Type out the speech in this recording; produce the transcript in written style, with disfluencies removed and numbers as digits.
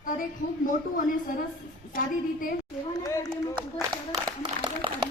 સ્તરે ખૂબ મોટું અને સરસ સારી રીતે સેવાના કાર્યમાં ખૂબ જ સરસ અને આગળ.